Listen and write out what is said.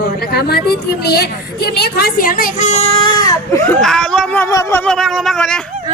นะคะมาที่ทีมนี้ ทีมนี้ขอเสียงหน่อยค่ะ ร่วมร่วมร่วมร่วมร่วมร่วมร่วมก่อนนะ